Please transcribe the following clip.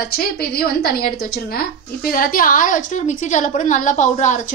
வச்சு இப்போ இதையும் வந்து தனியாக எடுத்து வச்சிருங்க. இப்போ இது எல்லாத்தையும் ஆற வச்சுட்டு ஒரு மிக்ஸி ஜாரில் போட்டு நல்லா பவுடர் அரைச்சி.